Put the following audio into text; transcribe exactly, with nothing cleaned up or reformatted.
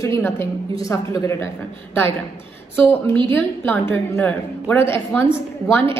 Literally nothing. You just have to look at a diagram. Diagram. So medial plantar nerve. What are the F ones? one.